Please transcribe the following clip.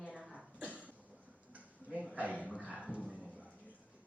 เนี่ยนะคะ เลี้ยงไก่มันขาดทุนยังไง